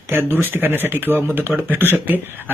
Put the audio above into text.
त्या दुरुस्ती करण्यासाठी किंवा मुदतवाढ भेटू शकते.